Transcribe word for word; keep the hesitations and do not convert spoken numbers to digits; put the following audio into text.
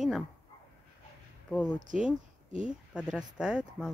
Полутень и подрастают молодые.